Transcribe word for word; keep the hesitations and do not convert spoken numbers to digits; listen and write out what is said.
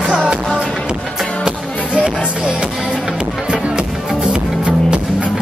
Call.